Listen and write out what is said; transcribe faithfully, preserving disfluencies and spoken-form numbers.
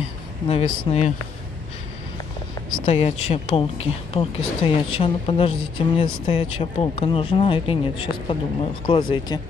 Навесные стоячие полки. Полки стоячие. А ну подождите, мне стоячая полка нужна или нет? Сейчас подумаю. В клозете.